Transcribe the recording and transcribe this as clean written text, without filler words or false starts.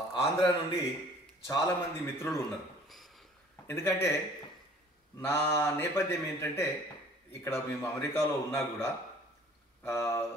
ఆంధ్ర నుండి చాలామంది మిత్రులు ఉన్నారు. ఎందుకంటే నా నేపథ్యం ఏంటంటే ఇక్కడ మేము అమెరికాలో ఉన్నా కూడా.